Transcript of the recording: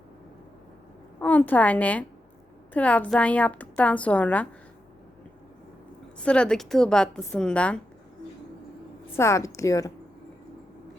10 tane trabzan yaptıktan sonra sıradaki tığ battısından sabitliyorum.